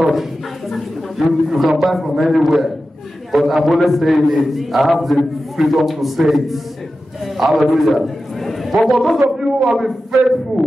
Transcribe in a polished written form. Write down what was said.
You can buy from anywhere, but I'm only saying it. I have the freedom to say it. Hallelujah. But for those of you who have been faithful,